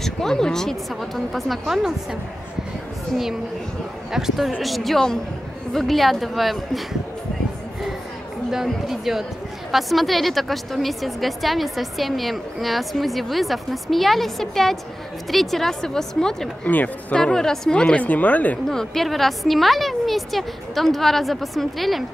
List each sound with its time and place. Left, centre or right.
0.0 s a woman's voice: centre
4.1 s a woman's voice: centre
8.5 s a woman's voice: centre
16.6 s speech: left
17.1 s a woman's voice: centre
18.7 s a woman's voice: centre